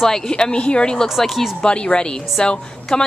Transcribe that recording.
Like, I mean, he already looks like he's buddy ready. So come on.